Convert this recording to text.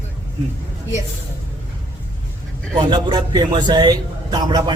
Yes. कोल्हापुरात famous आहे तांबडा.